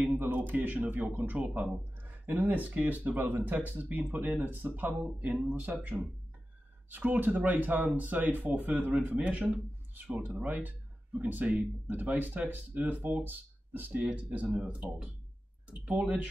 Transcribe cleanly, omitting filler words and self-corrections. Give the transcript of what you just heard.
The location of your control panel. And in this case, the relevant text has been put in. It's the panel in reception. Scroll to the right hand side for further information. Scroll to the right. We can see the device text, earth faults, the state is an earth fault. Voltage.